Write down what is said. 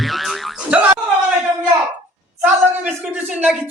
চলো বাবা, যাইতাম গিয়া। চার লগে বিস্কুট দিছুন না কিছু।